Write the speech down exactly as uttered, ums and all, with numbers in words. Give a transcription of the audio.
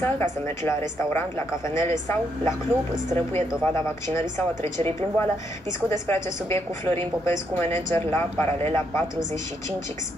Ca să mergi la restaurant, la cafenele sau la club, îți trebuie dovada vaccinării sau a trecerii prin boală. Discut despre acest subiect cu Florin Popescu, manager la Paralela patruzeci și cinci.